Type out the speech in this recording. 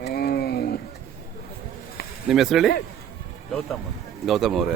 ನಿಮ್ಮ ಹೆಸರು ಹೇಳಿ? ಗೌತಮ್. ಗೌತಮ್ ಅವರೇ.